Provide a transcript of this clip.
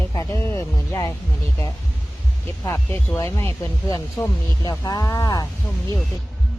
ค่ะเด้อ มื้อยาย มื้อนี้ก็เก็บภาพสวยๆ มาให้เพื่อนๆ ชมอีกแล้วค่ะ ชมวิว